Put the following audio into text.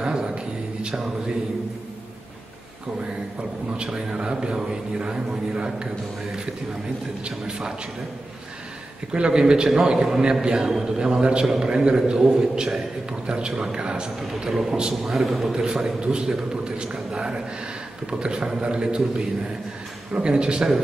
Casa, chi, diciamo così, come qualcuno ce l'ha in Arabia o in Iran o in Iraq, dove effettivamente, diciamo, è facile, e quello che invece noi che non ne abbiamo dobbiamo andarcelo a prendere dove c'è e portarcelo a casa per poterlo consumare, per poter fare industria, per poter scaldare, per poter far andare le turbine. Quello che è necessario.